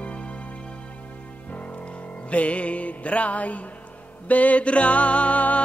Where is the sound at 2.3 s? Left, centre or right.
Left.